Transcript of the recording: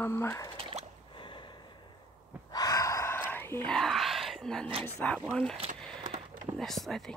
Yeah, and then there's that one. And this, I think,